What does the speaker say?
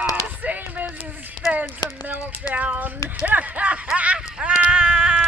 The same as his fence, a meltdown.